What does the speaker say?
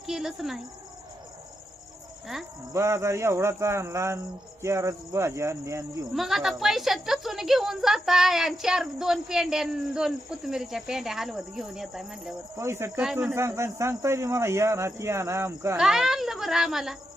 केलंच नाही हा? बाजार एवढाच आणला आणि चारच भाजी आणली आणि घेऊन मग आता पैसे टचून घेऊन जाताय आणि चार दोन पेंड्या आणि दोन कोथिंबीरच्या पेंड्या हलवत घेऊन येताय म्हणल्यावर काय पैसे टचून म्हणायचं? सांगताय सांगताय बी मला या ना ती आणा अमका काय आणलं बरं आम्हाला?